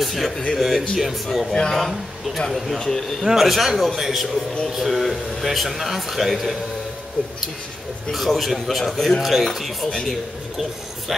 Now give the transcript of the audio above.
Via im411.com. Dat moet je, Maar er zijn wel mensen, ook bijvoorbeeld, ik ben zijn naam vergeten. Composities of dingen. Een gozer die was ook heel creatief en die kon vrij